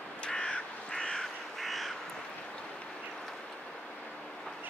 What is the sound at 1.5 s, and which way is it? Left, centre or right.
Crow, centre.